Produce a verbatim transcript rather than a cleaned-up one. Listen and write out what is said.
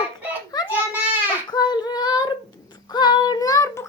Hani o karlar, karlar bu.